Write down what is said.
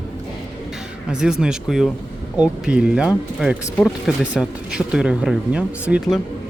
Зі знижкою Опілля, експорт 54 гривня, світле.